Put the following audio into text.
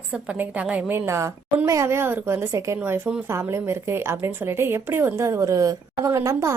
Accept பண்ணிக்கிட்டாங்க? ஐ மீன் உண்மையாவே அவருக்கு வந்து செகண்ட் ஒய்ஃபும் ஃபேமிலியும் இருக்கு அப்படின்னு சொல்லிட்டு எப்படி வந்து அது ஒரு அவங்க நம்ப